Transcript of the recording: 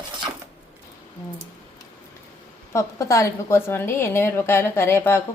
పప్పు తాలింపు కోసం అండి ఎండుమిరపకాయలు, కరివేపాకు,